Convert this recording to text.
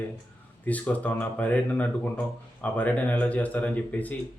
తీసుకొస్తా ఉన్న పర్యటన అడ్డుకుంటాం, ఆ పర్యటన ఎలా చేస్తారని చెప్పేసి.